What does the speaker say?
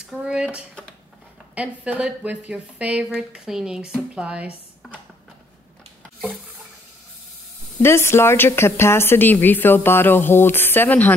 Screw it and fill it with your favorite cleaning supplies. This larger capacity refill bottle holds 700